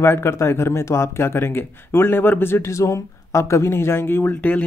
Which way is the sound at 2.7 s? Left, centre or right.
Left.